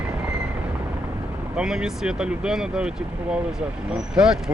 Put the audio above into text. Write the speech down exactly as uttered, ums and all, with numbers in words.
Там на місці є та людина, де ви ті порвали взяти, так? Ну так.